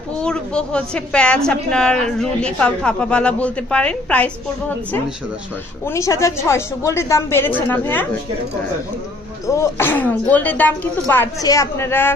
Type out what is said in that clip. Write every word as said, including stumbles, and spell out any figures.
পূর্ব হচ্ছে প্যাচ আপনার রুলি ফাঁপাবালা বলতে পারেন। প্রাইস পড়বে হচ্ছে উনিশ হাজার ছয়শো। উনিশ হাজার ছয়শো। গোল্ডের দাম বেড়েছে না ভাইয়া? তো গোল্ডের দাম কিন্তু বাড়ছে, আপনারা।